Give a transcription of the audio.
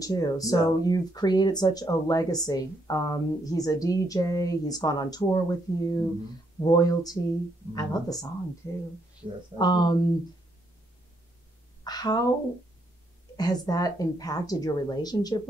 Too. So you've created such a legacy. He's a DJ. He's gone on tour with you. Royalty. I love the song too. Yes. How has that impacted your relationship?